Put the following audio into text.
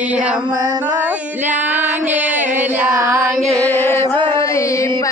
हम ल्यांगे ल्यांगे भरी।